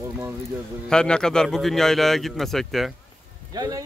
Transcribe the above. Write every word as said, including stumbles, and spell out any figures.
Ormanınızı gezdirir. Her ne kadar bugün yaylaya gitmesek de.